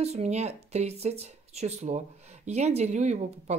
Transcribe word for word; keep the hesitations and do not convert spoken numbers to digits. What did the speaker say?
У меня тридцать число. Я делю его пополам.